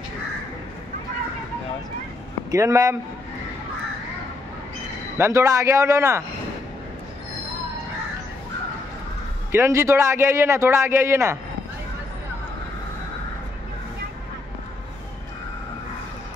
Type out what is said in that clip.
किरण ma'am, ma'am थोड़ा आगे आओ ना। किरण जी थोड़ा आगे आइए ना, थोड़ा आगे आइए ना।